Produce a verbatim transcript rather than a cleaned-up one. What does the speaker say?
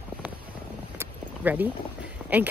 Ready? And